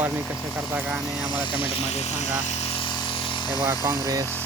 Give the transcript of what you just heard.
फवारणी कसे करता का नाही आम्हाला कमेंटमध्ये सांगा. हे बघा काँग्रेस.